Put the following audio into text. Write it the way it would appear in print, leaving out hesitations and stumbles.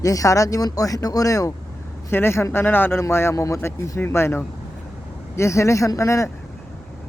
যে সারা জীবন কষ্ট করেও ছেলে সন্তানের আদর, মায়া, মমতা কিছুই পায় না, যে ছেলে সন্তানের।